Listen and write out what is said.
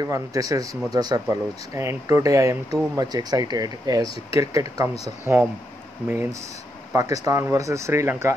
Everyone, this is Mudassar Baloch, and today I am too much excited as cricket comes home, means Pakistan versus Sri Lanka.